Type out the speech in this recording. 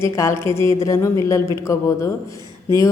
ಕಾಲು KG ಇದ್ರೂ ಮಿಲ್ಲಲ್ಲಿ ಬಿಟ್ಕೋಬೋದು ನೀವು.